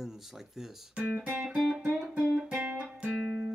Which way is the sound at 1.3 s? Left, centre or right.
Centre.